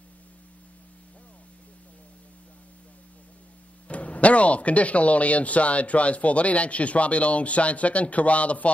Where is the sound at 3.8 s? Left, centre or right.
Left.